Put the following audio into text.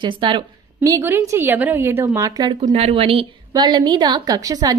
చేస్తారు. మీ గురించి ఎవరో ఏదో మాట్లాడుకున్నారు అని వాళ్ళ మీద కక్ష.